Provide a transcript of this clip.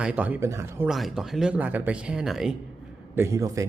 ต่อให้มีปัญหาเท่าไหร่ ต่อให้เลิกลากันไปแค่ไหน The Hierophant.